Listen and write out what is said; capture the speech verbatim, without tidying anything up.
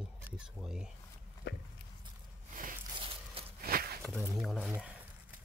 สวยๆก็เริ่มเหี่ยวแล้วเนี่ย